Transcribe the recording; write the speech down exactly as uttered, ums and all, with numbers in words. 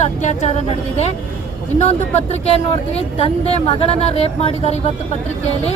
ಅತ್ಯಾಚಾರ ನಡೆದಿದೆ. ಇನ್ನೊಂದು ಪತ್ರಿಕೆ ನೋಡ್ತೀವಿ, ತಂದೆ ಮಗಳನ್ನ ರೇಪ್ ಮಾಡಿದ್ದಾರೆ ಇವತ್ತು ಪತ್ರಿಕೆಯಲ್ಲಿ.